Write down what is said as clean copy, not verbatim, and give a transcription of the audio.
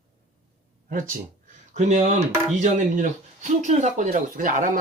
알았지? 그러면 이전에 민주는 훈춘 사건이라고 있어. 그냥 알아만.